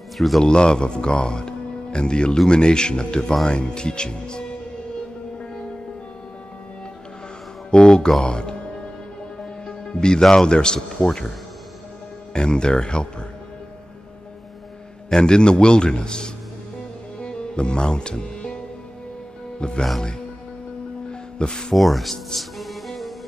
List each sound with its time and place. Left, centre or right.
0.4 s a man's voice: left
7.7 s mantra: left
8.2 s a man's voice: left
9.4 s music: centre
10.3 s a man's voice: centre
12.4 s a man's voice: left
15.0 s a man's voice: centre
17.2 s music: left
19.6 s a man's voice: left
21.1 s music: centre
21.7 s speech: centre
22.4 s music: centre